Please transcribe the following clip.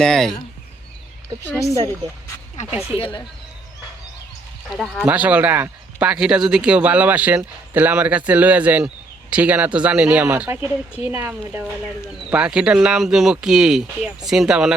নাই। খুব সুন্দর এটা। আকাশি কালার। এটা হাত। মা সকলরা, পাখিটা যদি কেউ ভালোবাসেন তাহলে আমার কাছে লয়ে যান, ঠিকানা তো জানেনি আমার। পাখিটার কি নাম ওটা বলার জন্য। পাখিটার নাম তুমি কি চিন্তা ভাবনা।